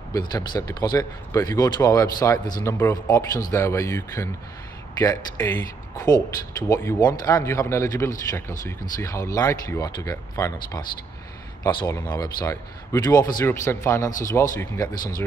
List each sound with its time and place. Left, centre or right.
0.3 s speech: centre